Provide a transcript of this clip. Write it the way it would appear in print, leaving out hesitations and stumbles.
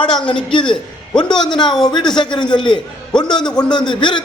அங்கே நிற்கிது, கொண்டு வந்து நான் உன் வீட்டு சேர்க்கிறேன்னு சொல்லி கொண்டு வந்து வீர.